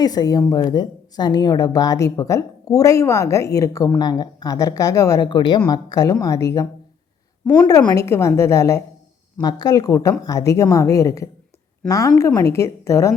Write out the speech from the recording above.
செய்யும் பொழுது சனியோட பாதிப்புகள் குறைவாக இருக்கும். நாங்கள் அதற்காக வரக்கூடிய மக்களும் அதிகம். 3:30 மணிக்கு வந்ததால் மக்கள் கூட்டம் அதிகமாகவே இருக்குது. 4 மணிக்கு திறந்து.